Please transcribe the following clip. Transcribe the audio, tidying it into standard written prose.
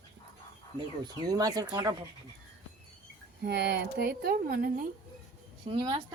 দেখো শিঙি মাছের কাঁটা পড়তো। হ্যাঁ, তাই তো মনে নেই শিঙি মাছটা।